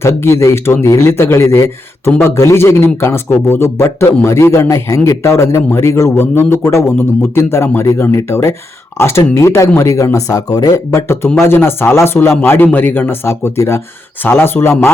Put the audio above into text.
ತಗ್ಗಿದೆ, ಇಷ್ಟೊಂದು ಏರಿಳಿತಗಳಿದೆ, ತುಂಬಾ ಗಲೀಜಾಗಿ ನಿಮ್ಗೆ ಕಾಣಿಸ್ಕೋಬಹುದು. ಬಟ್ ಮರಿಗಳನ್ನ ಹೆಂಗ್ ಇಟ್ಟವ್ರೆ ಅಂದ್ರೆ ಮರಿಗಳು ಒಂದೊಂದು ಕೂಡ ಒಂದೊಂದು ಮುತ್ತಿನ ತರ ಮರಿಗಳನ್ನ ಇಟ್ಟವ್ರೆ. ಅಷ್ಟು ನೀಟಾಗಿ ಮರಿಗಳನ್ನ ಸಾಕವ್ರೆ. ಬಟ್ ತುಂಬಾ ಜನ ಸಾಲ ಸೂಲ ಮಾಡಿ ಮರಿಗಳನ್ನ ಸಾಕೋತೀರಾ, ಸಾಲ ಸೂಲ.